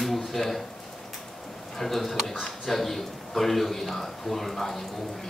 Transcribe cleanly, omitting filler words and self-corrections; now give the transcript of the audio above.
이웃에 살던 사람이 갑자기 권력이나 돈을 많이 모으면.